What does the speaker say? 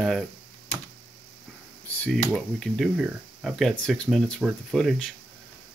See what we can do here. I've got 6 minutes worth of footage.